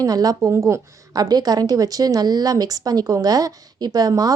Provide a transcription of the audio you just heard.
நல்லா பொங்கும். அப்படியே கரண்டி வச்சு நல்லா மிக்ஸ் பண்ணிக்கோங்க. இப்போ மாவு.